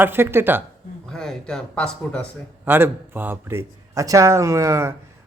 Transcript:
Perfect এটা। হ্যাঁ, এটা পাসপোর্ট আছে। আরে বাপরে। আচ্ছা।